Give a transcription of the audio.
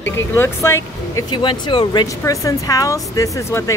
It looks like if you went to a rich person's house, this is what they